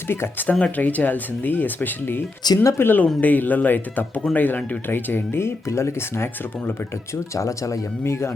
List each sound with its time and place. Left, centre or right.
0.6 s speech: left
3.2 s speech: left
7.3 s speech: left